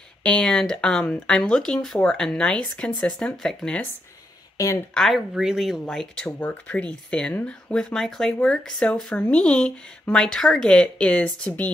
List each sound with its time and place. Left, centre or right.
0.2 s speech: centre
4.9 s speech: centre
6.4 s speech: left